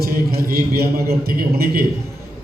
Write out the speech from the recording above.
এই ব্যায়ামাগার থেকে অনেকে।